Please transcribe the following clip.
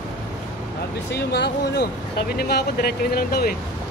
Sabi sa'yo, Mako, no? Sabi ni Mako, diretso na lang daw eh.